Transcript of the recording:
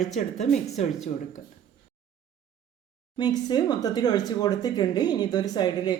കുഴച്ചെടുത്ത് mix ഒഴിച്ചു കൊടുക്കുക. Mix മൊത്തത്തിൽ ഒഴിച്ച് കൊടുത്തിട്ടുണ്ട്. ഇനി ഇതൊരു സൈഡിലേക്ക്.